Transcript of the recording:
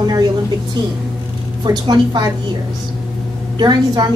Culinary Olympic team for 25 years. During his Army